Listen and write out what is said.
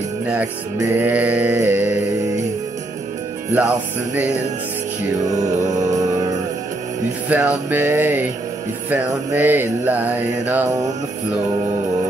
Next to me, lost and insecure. You found me lying on the floor.